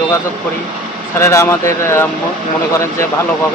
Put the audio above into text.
যোগাযোগ করি। স্যারেরা আমাদের মনে করেন যে ভালোভাবে।